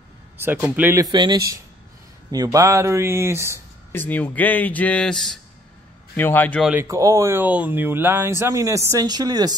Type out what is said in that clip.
So completely finished. New batteries, new gauges, new hydraulic oil, new lines. I mean, essentially the